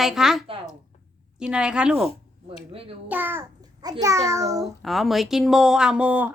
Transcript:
อะไรคะ เต่า กินอะไรคะลูก เหมือนไม่รู้ กินแตงโม อ๋อเหมยกินโมอ่ะโม